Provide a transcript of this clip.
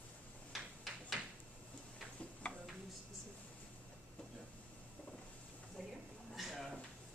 So be specific. Yeah. Is that here? Yeah.